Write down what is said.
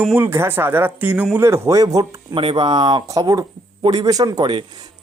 তৃণমূল ঘেঁষা, যারা তৃণমূলের হয়ে ভোট মানে বা খবর পরিবেশন করে,